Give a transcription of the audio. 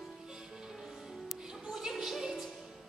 Будем жить.